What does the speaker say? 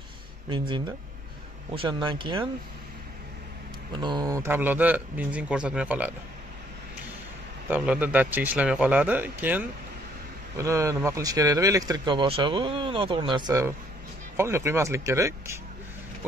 Benzinda. O'shandan keyin buni tabloda benzin ko'rsatmay qoladi. Tabloda datchik ishlamay qoladi. Keyin buni nima qilish kerak deb elektrikka borishadi. Bu noto'g'ri narsa. Polni quymaslik kerak.